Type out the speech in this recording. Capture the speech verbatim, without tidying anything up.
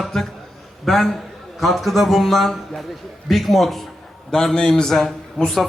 Yaptık. Ben katkıda bulunan Big Mod Derneğimize, Mustafa